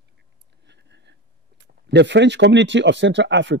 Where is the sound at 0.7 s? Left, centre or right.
Right.